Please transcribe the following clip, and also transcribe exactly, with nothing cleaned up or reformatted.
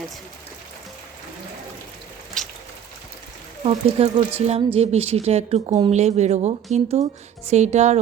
অপেক্ষা করছিলাম যে বৃষ্টিটা একটু কমলে বেরোবো, কিন্তু সেইটা আর।